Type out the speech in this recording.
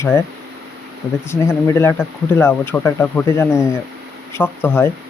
তো দেখতেছেন এখানে মিডলে একটা খুঁটি লাগাবো, ছোট একটা খুঁটি যেন শক্ত হয়।